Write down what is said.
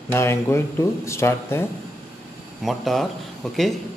Now I am going to start the motor. Okay.